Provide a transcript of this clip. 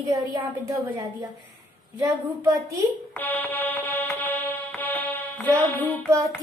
और यहाँ पे ध बजा दिया। रघुपति रघुपति।